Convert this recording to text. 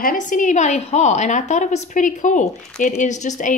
I haven't seen anybody haul, and I thought it was pretty cool. It is just a